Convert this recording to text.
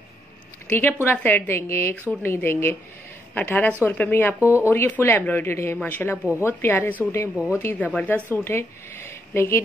ठीक है, पूरा सेट देंगे, एक सूट नहीं देंगे। 1800 रुपये में ही आपको। और ये फुल एम्ब्रॉयडर्ड है माशाल्लाह, बहुत प्यारे सूट हैं, बहुत ही ज़बरदस्त सूट है। लेकिन।